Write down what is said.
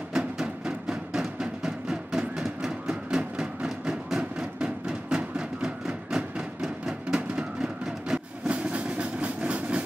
(no speech)